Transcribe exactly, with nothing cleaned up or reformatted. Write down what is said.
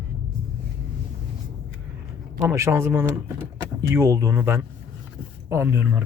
Ama şanzımanın iyi olduğunu ben anlıyorum.